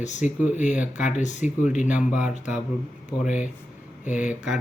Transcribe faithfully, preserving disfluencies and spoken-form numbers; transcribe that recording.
কার্ডের security number, তারপর পরে কার্ড।